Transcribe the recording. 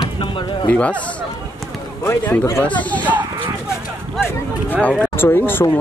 Bibas, সুন্দর pass, out throwing. Suman.